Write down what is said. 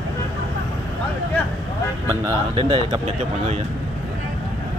Mình đến đây cập nhật cho mọi người.